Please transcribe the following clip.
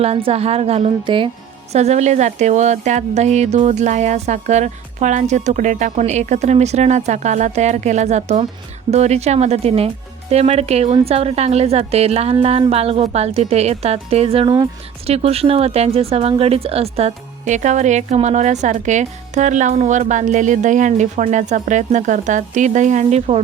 फुलांचा हार घालून ते सजवले जाते व त्यात दही, दूध, लाह्या, साखर, फळांचे तुकडे टाकून एकत्र मिश्रणाचा काला तयार केला जातो. दोरीच्या मदतीने ते मडके उंचावर टांगले जाते. लहान लहान बालगोपाल तिथे येतात. ते जणू श्रीकृष्ण व त्यांचे सवंगडीच असतात. एकावर एक मनोऱ्यासारखे थर लावून वर बांधलेली दहीहंडी फोडण्याचा प्रयत्न करतात. ती दहीहंडी फोडून.